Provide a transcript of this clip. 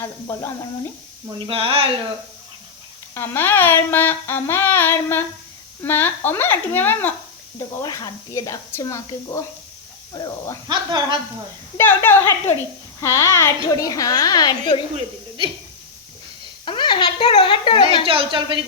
বলো আমার মনে। মনি ভালো। আমার মা, আমার মা, মা, ও মা, তুমি আমার মা। দেখো আবার হাত দিয়ে ডাকছে মাকে গো। ওরে বাবা। হাত ধর, হাত ধর। দাও দাও, হাত ধরি, হাত ধরি, হাত ধরি। ঘুরে দিল রে। আমার হাত ধরো, হাত ধরো। এই চল চল বেরিয়ে।